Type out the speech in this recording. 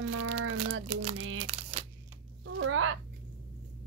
I'm not doing that. Right.